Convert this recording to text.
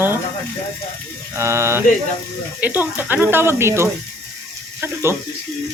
Ito, anong tawag dito? Ano to?